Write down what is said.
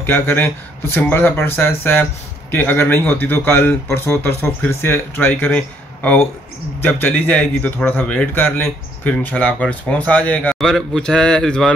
क्या करें? तो सिंपल सा प्रोसेस है कि अगर नहीं होती तो कल परसों तरसों फिर से ट्राई करें, और जब चली जाएगी तो थोड़ा सा वेट कर लें, फिर इंशाल्लाह आपका रिस्पॉन्स आ जाएगा। पर पूछा है रिजवान।